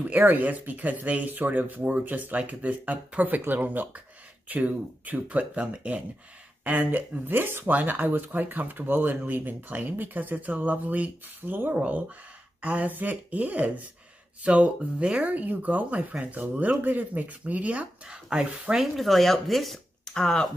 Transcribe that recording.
Areas because they sort of were just like this, a perfect little nook to put them in. And this one I was quite comfortable in leaving plain because it's a lovely floral as it is. So there you go, my friends, a little bit of mixed media. I framed the layout. This